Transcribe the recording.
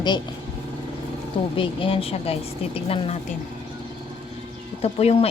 Hindi. Tubig. Ayan siya, guys. Titignan natin. Ito po yung